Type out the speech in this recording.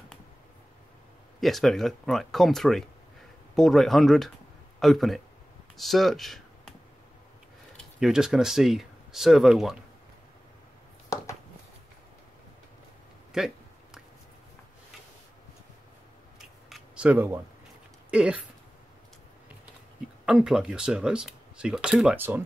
Yes, there we go. Right, COM3, baud rate 100, open it. Search. You're just going to see servo 1. Okay. Servo 1. If you unplug your servos, so you've got two lights on,